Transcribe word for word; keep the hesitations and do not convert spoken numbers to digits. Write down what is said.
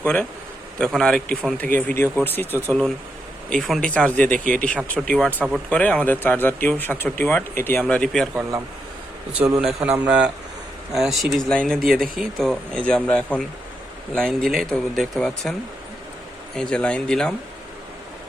করে। তো এখন আরেকটি ফোন থেকে ভিডিও করছি। তো চলুন এই ফোনটি চার্জ দিয়ে দেখি। এটি সাতষট্টি ওয়াট সাপোর্ট করে, আমাদের চার্জারটিও সাতষট্টি ওয়াট। এটি আমরা রিপেয়ার করলাম। তো চলুন এখন আমরা সিরিজ লাইনে দিয়ে দেখি। তো এই যে আমরা এখন লাইন দিলেই তো দেখতে পাচ্ছেন, এই যে লাইন দিলাম।